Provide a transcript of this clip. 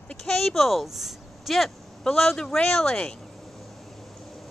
The cables dip below the railing.